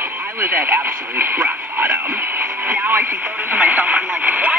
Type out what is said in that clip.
I was at absolute rock bottom. Now I see photos of myself, I'm like, why